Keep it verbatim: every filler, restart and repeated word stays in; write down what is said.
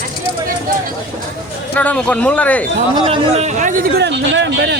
কোন মোল্লা রে? মোল্লা মোল্লা, এই যদি করেন।